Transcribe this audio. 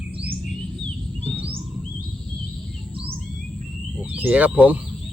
โอเคครับผม